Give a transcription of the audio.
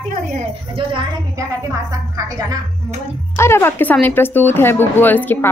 हो रही है। जो जो आए हैं, कृपया करके भात साग खा के जाना। और अब आपके सामने प्रस्तुत है बुब्बू और उसके पापा।